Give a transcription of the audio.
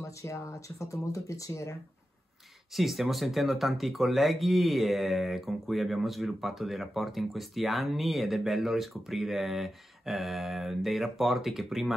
Ci ha fatto molto piacere. Sì, stiamo sentendo tanti colleghi con cui abbiamo sviluppato dei rapporti in questi anni ed è bello riscoprire dei rapporti che prima